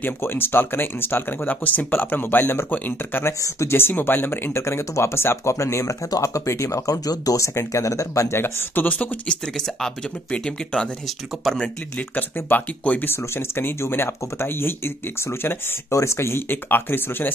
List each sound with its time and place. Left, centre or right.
0.0 s speech: left
3.4 s speech: left
4.6 s speech: left
8.4 s speech: left
8.8 s speech: left
10.3 s speech: centre
11.4 s speech: centre
12.2 s speech: left
13.0 s speech: left
15.9 s speech: left